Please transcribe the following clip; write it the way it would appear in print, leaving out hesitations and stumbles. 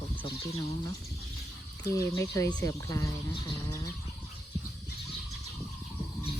ของสองพี่น้องเนาะ ที่ไม่เคยเสื่อมคลายนะคะ